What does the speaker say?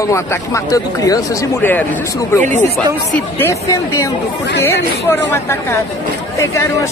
Um ataque matando crianças e mulheres. Isso não preocupa? Eles estão se defendendo, porque eles foram atacados. Pegaram as